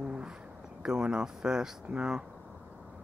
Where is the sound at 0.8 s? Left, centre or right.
Centre.